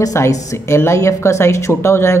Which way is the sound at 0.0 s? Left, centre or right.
Left.